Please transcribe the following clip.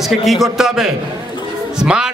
আজকে কি করতে হবে? স্মার্ট।